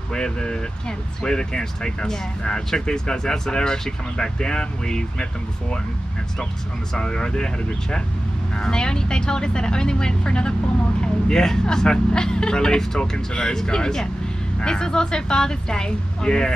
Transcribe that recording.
Where the Camps Take Us. Yeah. Check these guys out. So they're actually coming back down. We've met them before and stopped on the side of the road there, had a good chat. And they told us that it only went for another 4 more Ks. Yeah, so relief talking to those guys. Yeah. This was also Father's Day. Yeah.